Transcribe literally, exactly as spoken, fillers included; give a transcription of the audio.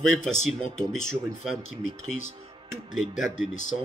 Pouvez facilement tomber sur une femme qui maîtrise toutes les dates de naissance.